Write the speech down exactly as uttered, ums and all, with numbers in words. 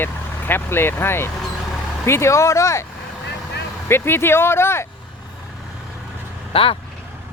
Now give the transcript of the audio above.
Cap เลทให้ พี ที โอ ด้วย ปิด พี ที โอ ด้วย ตา